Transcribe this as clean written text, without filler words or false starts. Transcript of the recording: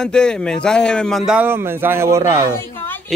Mensaje mandado, mensaje borrado.